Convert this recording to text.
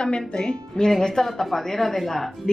Miren, esta es la tapadera de la